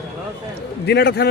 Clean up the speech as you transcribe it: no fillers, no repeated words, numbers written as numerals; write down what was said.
দিনহাটা থানা।